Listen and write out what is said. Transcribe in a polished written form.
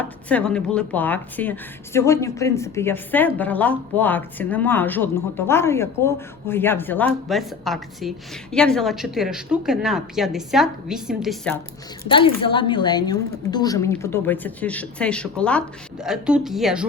Це вони були по акції. Сьогодні, в принципі, я все брала по акції. Нема жодного товару, якого я взяла без акції. Я взяла 4 штуки на 50,80. Далі взяла Міленіум. Дуже мені подобається цей шоколад. Тут є.